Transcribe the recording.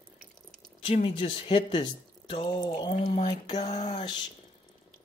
Jimmy just hit this doe. Oh my gosh.